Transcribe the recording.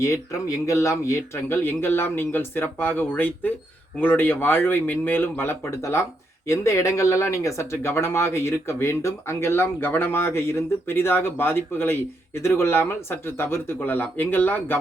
ஏற்றம், எங்கெல்லாம் ஏற்றங்கள், எங்கெல்லாம் நீங்கள் சிறப்பாக உழைத்து உங்களுடைய வாழ்வை மென்மேலும் வளப்படுத்தலாம், எந்த இடங்கள்லாம் நீங்கள் சற்று கவனமாக இருக்க வேண்டும், அங்கெல்லாம் கவனமாக இருந்து பெரிதாக பாதிப்புகளை எதிர்கொள்ளாமல் சற்று தவிர்த்து கொள்ளலாம். எங்கெல்லாம்